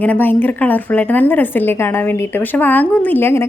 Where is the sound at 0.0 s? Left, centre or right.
Centre.